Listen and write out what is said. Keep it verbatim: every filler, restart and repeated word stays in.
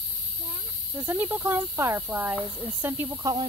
Yeah. So some people call them fireflies, and some people call them